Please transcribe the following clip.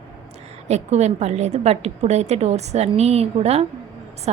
ఎక్కువ ఏం పడలేదు. బట్ ఇప్పుడైతే డోర్స్ అన్నీ కూడా.